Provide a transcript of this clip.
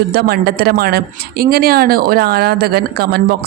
ശുദ്ധ മണ്ടത്തരമാണ്. ഇങ്ങനെയാണ് ഒരു ആരാധകൻ കമന്റ്.